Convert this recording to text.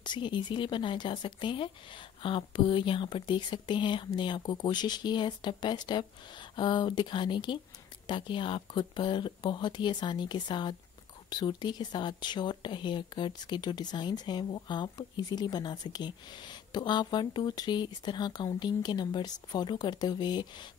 ये इजीली बनाए जा सकते हैं। आप यहाँ पर देख सकते हैं, हमने आपको कोशिश की है step by step दिखाने की, ताकि आप खुद पर बहुत ही आसानी के साथ, खूबसूरती के साथ short hair cuts के जो डिज़ाइंस हैं वो आप इजीली बना सकें। तो आप 1 2 3 इस तरह काउंटिंग के नंबर्स फॉलो करते हुए।